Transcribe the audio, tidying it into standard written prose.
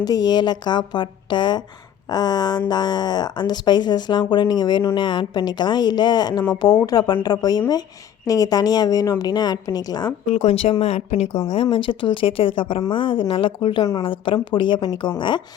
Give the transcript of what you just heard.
வந்து ஏலக்காய், பட்டை, அந்த அந்த ஸ்பைசஸ்லாம் கூட நீங்கள் வேணும்னே ஆட் பண்ணிக்கலாம். இல்லை நம்ம பவுட்ராக பண்ணுறப்பையுமே நீங்கள் தனியாக வேணும் அப்படின்னா ஆட் பண்ணிக்கலாம். தூள் கொஞ்சமாக ஆட் பண்ணிக்கோங்க. மஞ்சத்தூள் சேர்த்ததுக்கப்புறமா அது நல்லா கூல் டவுன் ஆனதுக்கப்புறம் பொடியாக பண்ணிக்கோங்க.